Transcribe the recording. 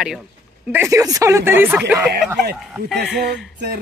De Dios solo te dice. Usted se